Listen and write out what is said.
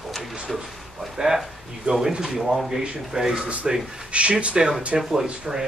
It just goes like that. You go into the elongation phase. This thing shoots down the template strand.